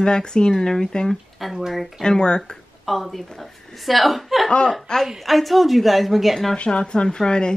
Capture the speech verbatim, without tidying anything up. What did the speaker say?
Vaccine and everything. And work. And, and work. All of the above. So. Oh, I, I told you guys we're getting our shots on Friday.